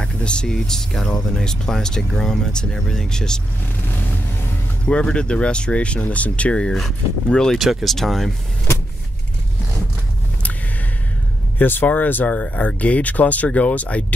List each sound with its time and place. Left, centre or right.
0.0 s speech: centre
4.8 s speech: centre
7.5 s speech: centre
11.5 s speech: left